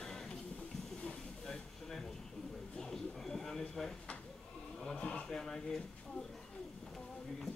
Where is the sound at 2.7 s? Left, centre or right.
Centre.